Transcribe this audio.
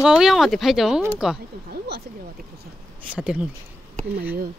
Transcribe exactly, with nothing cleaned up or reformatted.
Go yang wati phai dong ko. Sati hung. Mayo.